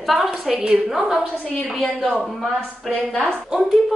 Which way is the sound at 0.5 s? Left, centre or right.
Centre.